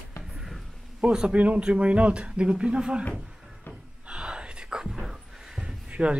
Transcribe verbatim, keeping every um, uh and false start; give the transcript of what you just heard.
Bă, ăsta pe înăuntru e mai înalt decât prin afară. Hai de capul meu. Fiare.